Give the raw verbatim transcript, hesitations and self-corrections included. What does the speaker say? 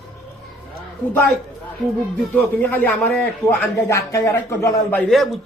কোথায় কুবুক দিত, তুমি খালি আমারে একটু আঞ্জা আটকাইয়া রাখো জনাল বাইরে, বুঝছো?